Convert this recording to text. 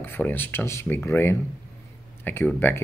For instance, migraine, acute back.